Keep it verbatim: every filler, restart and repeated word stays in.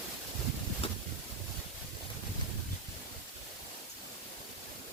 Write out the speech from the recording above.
(no speech)